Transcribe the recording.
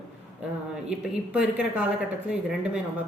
இப்போ இருக்கிற காலகட்டத்தில் இது ரெண்டுமே ரொம்ப.